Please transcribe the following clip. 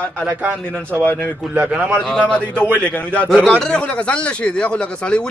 هلکان دي نن سبا نوې کولا که نه، مړ دي ما ته ویلې که نه دا ګاډر خو لکه ځان له شي دی، خو لکه سړی.